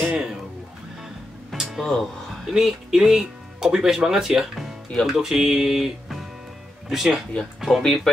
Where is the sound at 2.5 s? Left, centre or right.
Centre.